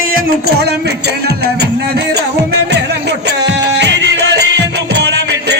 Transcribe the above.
எங்கும் கோலமிட்டு நல்ல விண்ணதிரவுமே மேளங்கொட்ட. வீதி வழி எங்கும் கோலமிட்டு.